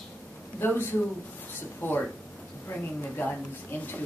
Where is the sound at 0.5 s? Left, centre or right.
Left.